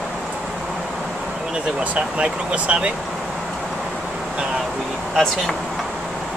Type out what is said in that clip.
That one is the micro wasabi. We Asian.